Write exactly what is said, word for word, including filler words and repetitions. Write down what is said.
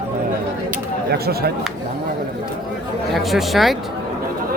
একশো ষাট। একশো ষাট।